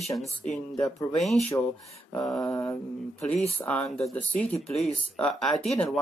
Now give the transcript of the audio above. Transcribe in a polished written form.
In the provincial police and the city police. I didn't.